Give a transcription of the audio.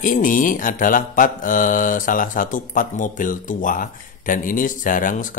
Ini adalah part salah satu part mobil tua dan ini jarang.